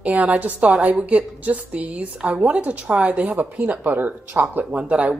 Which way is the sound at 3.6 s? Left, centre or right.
Right.